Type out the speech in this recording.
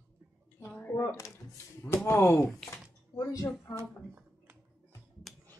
What? No. What is your problem?